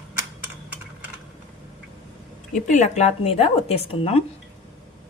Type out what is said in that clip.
ఇప్పుడు ఇలా క్లాత్ మీద ఒత్తేసుకుందాం.